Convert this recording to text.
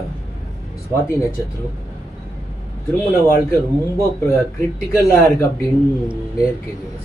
சுவாதி நட்சத்திரம், திருமண வாழ்க்கை ரொம்ப கிரிட்டிக்கலாக இருக்குது அப்படின்னு நேர் கேட்குறேன்.